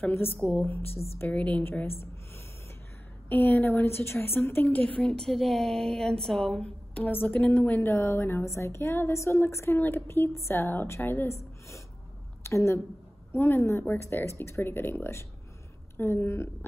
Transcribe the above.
From the school, which is very dangerous. And I wanted to try something different today. And so I was looking in the window and I was like, yeah, this one looks kind of like a pizza. I'll try this. And the woman that works there speaks pretty good English. And